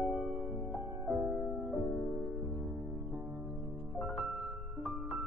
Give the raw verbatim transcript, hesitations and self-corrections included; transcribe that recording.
(no speech)